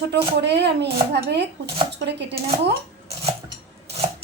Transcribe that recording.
ছোট করে আমি এইভাবে কুচকুচ করে কেটে নেব।